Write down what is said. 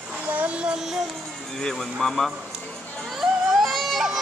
You hit with mama?